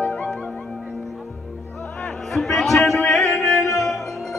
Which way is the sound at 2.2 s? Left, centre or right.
Centre.